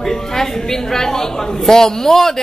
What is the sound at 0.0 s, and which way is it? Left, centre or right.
A man's voice, centre.